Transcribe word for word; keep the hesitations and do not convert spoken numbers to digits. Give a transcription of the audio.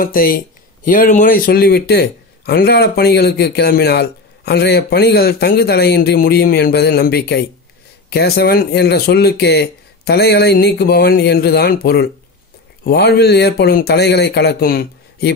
நாமத்தை ஏழு முறை சொல்லிவிட்டு அன்றாட பணிகளுக்கு கிளம்பினால் அன்றைய பணிகள் தங்கு தடையின்றி முடியும் என்பது நம்பிக்கை. கேசவன் என்ற சொல்லுக்கே தடைகளை நீக்குபவன் என்றுதான் பொருள். வாழ்வில் ஏற்படும் தடைகளை கடக்கும்.